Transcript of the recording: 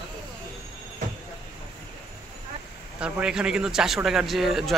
তারপরে এখানে কিন্তু 400 টাকার যে।